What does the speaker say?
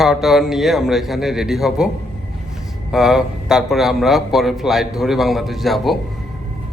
খাওয়া টাওয়া নিয়ে আমরা এখানে রেডি হব। তারপরে আমরা পরের ফ্লাইট ধরে বাংলাদেশ যাব।